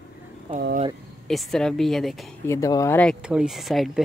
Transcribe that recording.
और इस तरफ भी ये देखें, ये दीवार है एक थोड़ी सी साइड पे।